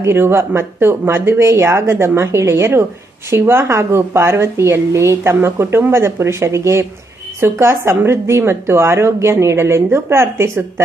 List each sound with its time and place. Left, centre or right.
0.0 s a woman's voice: right